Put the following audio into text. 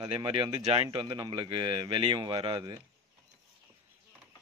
அதே மாதிரி வந்து ஜாயிண்ட் வந்து நம்மளுக்கு வெளியும் வராது.